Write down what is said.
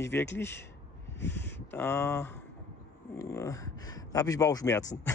Nicht wirklich. Da habe ich Bauchschmerzen.